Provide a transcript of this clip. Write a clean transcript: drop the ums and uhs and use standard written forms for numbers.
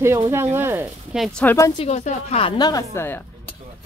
제 영상을 그냥 절반 찍어서 다 안 나갔어요.